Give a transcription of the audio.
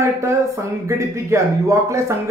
സംഘടിപ്പിക്കാൻ, യുവാക്കളെ.